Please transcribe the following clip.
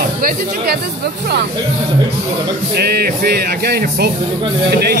Where did you get this book from? A guy in a pub.